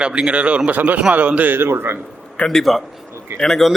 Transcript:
அப்படிங்கிறத ரொம்ப சந்தோஷமாக அதை வந்து எதிர்கொள்கிறாங்க. கண்டிப்பாக. எனக்கு வந்து.